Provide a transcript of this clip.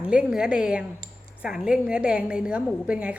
เร่งเนื้อแดง สารเร่งเนื้อแดงในเนื้อหมูเป็นไง